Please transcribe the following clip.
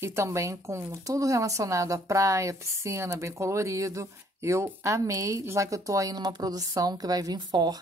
E também com tudo relacionado à praia, piscina, bem colorido. Eu amei, já que eu tô aí numa produção que vai vir forte.